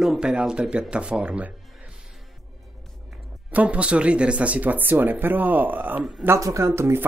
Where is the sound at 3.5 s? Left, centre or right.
Right.